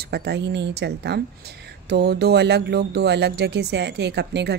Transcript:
पता ही नहीं चलता। तो दो अलग लोग दो अलग जगह से आए थे, एक अपने घर।